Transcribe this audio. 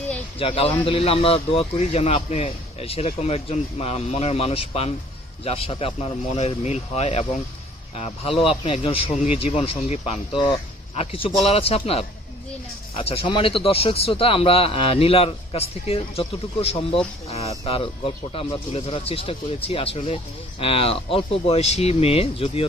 যাক, আলহামদুলিল্লাহ, আমরা দোয়া করি যেন আপনি সেরকম একজন মনের মানুষ পান যার সাথে আপনার মনের মিল হয় এবং ভালো আপনি একজন সঙ্গী, জীবন সঙ্গী পান। তো আর কিছু বলার আছে আপনার? জি না। আচ্ছা, সম্মানিত দর্শক শ্রোতা, আমরা নীলার কাছ থেকে যতটুকু সম্ভব তার গল্পটা আমরা তুলে ধরার চেষ্টা করেছি। আসলে অল্প বয়সী মেয়ে, যদিও।